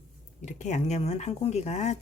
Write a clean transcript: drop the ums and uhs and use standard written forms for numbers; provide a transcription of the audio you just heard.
이렇게 양념은 한 공기가